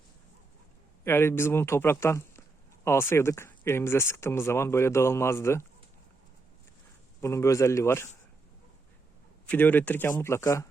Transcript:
Eğer biz bunu topraktan alsaydık elimize sıktığımız zaman böyle dağılmazdı. Bunun bir özelliği var. Fide üretirken mutlaka